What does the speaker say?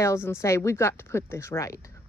And say, we've got to put this right.